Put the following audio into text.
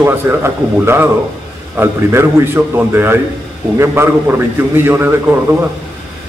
Va a ser acumulado al primer juicio, donde hay un embargo por 21 millones de Córdoba.